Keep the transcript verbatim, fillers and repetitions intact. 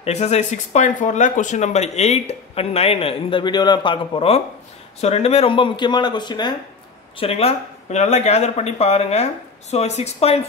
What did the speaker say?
Exercise six point ஃபோரில் question number eight and nine இந்த வீடியோவில் பார்க்க போகிறோம். ஸோ ரெண்டுமே ரொம்ப முக்கியமான கொஸ்டின், சரிங்களா? கொஞ்சம் நல்லா கேதர் பண்ணி பாருங்கள். So six point.